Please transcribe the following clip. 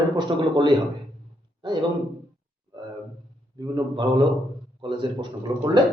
প্রশ্নগুলো করলেই হবে। হ্যাঁ, এবং বিভিন্ন ভালো ভালো কলেজের প্রশ্নগুলো করলে।